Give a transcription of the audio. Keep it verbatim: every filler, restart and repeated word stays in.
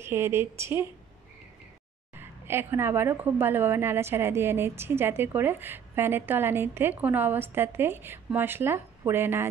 দেখিয়ে দিচ্ছি। এখন আবারও খুব ভালোভাবে নাড়াচাড়া দিয়ে নিচ্ছি, যাতে করে প্যানের তলানিতে কোনো অবস্থাতেই মশলা পুড়ে না।